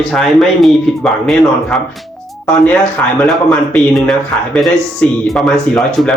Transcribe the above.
ใช้ไม่มีผิดหวังแน่นอนครับ ตอนนี้ขายมาแล้วประมาณปีหนึ่งนะ ขายไปได้ 4 ประมาณ 400 ชุดแล้ว